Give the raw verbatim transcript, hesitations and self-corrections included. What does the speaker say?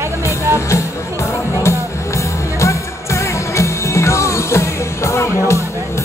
Bag of makeup, and then the pink thing of makeup.